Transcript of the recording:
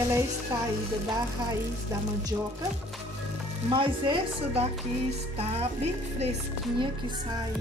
Ela é extraída da raiz da mandioca, mas essa daqui está bem fresquinha, que saiu.